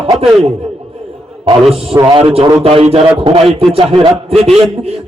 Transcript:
হাতে। আলস্য আর জড়তাই যারা ঘুমাইতে চাহে রাত্রি দিন,